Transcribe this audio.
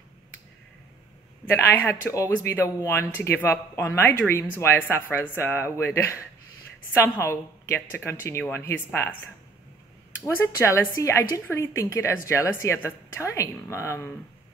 That I had to always be the one to give up on my dreams while Safraz would somehow get to continue on his path. Was it jealousy? I didn't really think it as jealousy at the time.